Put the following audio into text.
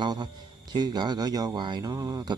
Lâu thôi, chứ gỡ gỡ vô hoài nó cực.